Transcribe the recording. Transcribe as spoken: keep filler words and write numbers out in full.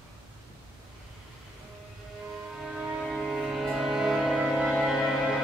(no speech)